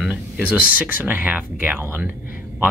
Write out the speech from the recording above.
Is a 6.5 gallon.